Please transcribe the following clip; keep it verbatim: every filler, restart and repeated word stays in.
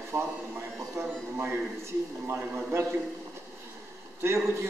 Фарб, немає паперу, немає олівців, немає мольбертів. То я хотів.